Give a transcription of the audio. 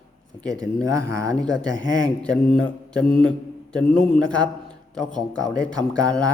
สังเกตเห็นเนื้อหานี่ก็จะแห้งจะเหนอะจะหนึกจะนุ่มนะครับ เจ้าของเก่าได้ทำการล้าง